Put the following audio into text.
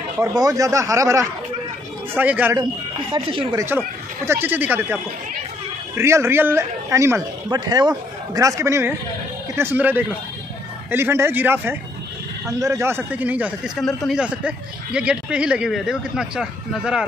और बहुत ज़्यादा हरा भरा सा ये गार्डन। इस साइड से शुरू करें, चलो कुछ अच्छे अच्छे दिखा देते हैं आपको। Real animal but है वो ग्रास के बने हुए हैं, कितने सुंदर है देख लो। एलिफेंट है, जिराफ है। अंदर जा सकते कि नहीं जा सकते? इसके अंदर तो नहीं जा सकते, ये गेट पे ही लगे हुए हैं। देखो कितना अच्छा नज़ारा आ रहा।